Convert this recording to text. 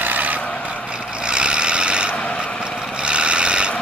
(no speech)